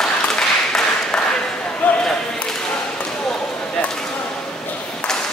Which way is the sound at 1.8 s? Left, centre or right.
Left.